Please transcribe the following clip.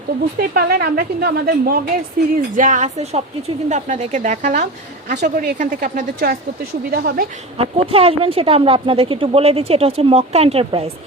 তো বুঝতেই পারলেন, আমরা কিন্তু আমাদের মগের সিরিজ যা আছে সব কিছু কিন্তু আপনাদেরকে দেখালাম। আশা করি এখান থেকে আপনাদের চয়েস করতে সুবিধা হবে। আর কোথায় আসবেন সেটা আমরা আপনাদেরকে একটু বলে দিচ্ছি। এটা হচ্ছে মক্কা এন্টারপ্রাইজ।